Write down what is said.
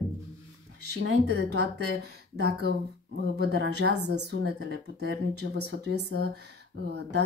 Și înainte de toate, dacă vă deranjează sunetele puternice, vă sfătuiesc să dați